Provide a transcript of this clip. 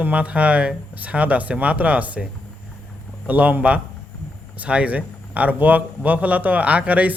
মাথায় ছাদ আছে, মাত্রা আছে, লম্বা সাইজে। আর বফলা তো আকারেই।